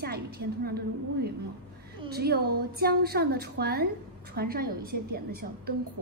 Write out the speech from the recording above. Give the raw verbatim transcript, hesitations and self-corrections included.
下雨天通常都是乌云嘛，只有江上的船，船上有一些点的小灯火。